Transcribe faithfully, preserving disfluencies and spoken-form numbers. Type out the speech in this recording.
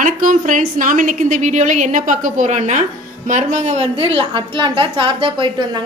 வணக்கம் ஃப்ரெண்ட்ஸ், நாம் இன்னைக்கு இந்த வீடியோவில் என்ன பார்க்க போகிறோன்னா, மருமக வந்து அட்லாண்டா சார்ஜா போயிட்டு வந்தாங்க.